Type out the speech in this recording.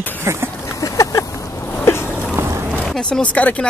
Pensando nos caras aqui na